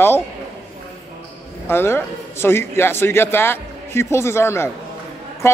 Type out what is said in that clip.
Under. So you get that. He pulls his arm out.